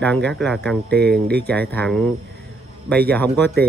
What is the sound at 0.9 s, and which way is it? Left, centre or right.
Speech, right.